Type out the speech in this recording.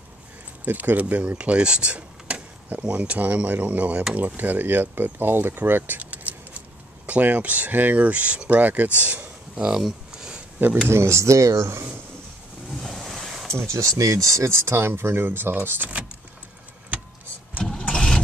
It could have been replaced at one time. I don't know. I haven't looked at it yet, but all the correct clamps, hangers, brackets, everything is there. It just needs, it's time for a new exhaust.